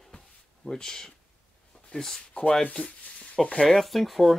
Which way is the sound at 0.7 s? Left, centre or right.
Centre.